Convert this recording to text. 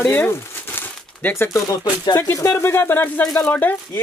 देख सकते हो दोस्तों। सर कितने रुपए का बनारसी साड़ी का लॉट है?